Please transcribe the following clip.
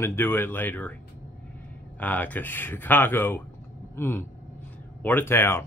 And do it later. Because Chicago, what a town.